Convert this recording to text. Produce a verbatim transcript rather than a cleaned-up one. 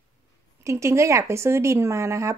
จริงๆก็อยากไปซื้อดินมานะคะ